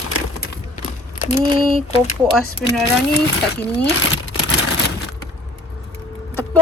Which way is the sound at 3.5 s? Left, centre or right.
Left.